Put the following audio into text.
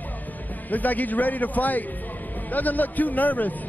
Looks like he's ready to fight. Doesn't look too nervous.